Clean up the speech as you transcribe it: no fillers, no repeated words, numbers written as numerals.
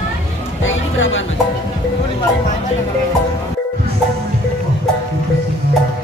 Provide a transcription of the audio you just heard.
Yang ini berapaan, Mas? Itu 55 aja.